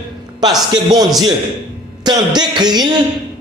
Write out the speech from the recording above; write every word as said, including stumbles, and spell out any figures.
Paske Bondye tande kri l.